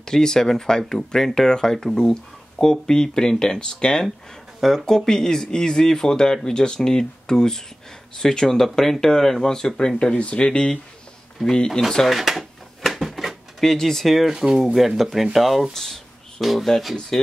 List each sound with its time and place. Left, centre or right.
0.0 s speech: centre
12.2 s drawer open or close: centre
14.3 s speech: centre